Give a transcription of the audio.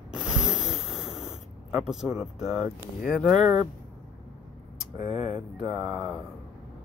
Episode of Doug and Herb. And